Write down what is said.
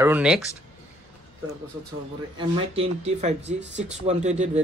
আৰু নেক্সট? তাৰপাছত চাব পাৰে MI 10T 5G, 6/128।